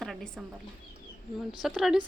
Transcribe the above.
17 डिसेंबरला. मग 17.